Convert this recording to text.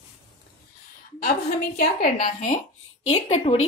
अब हमें क्या करना है, एक कटोरी।